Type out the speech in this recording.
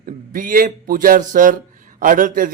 BA Pujar sir, ಆಡಳಿತ.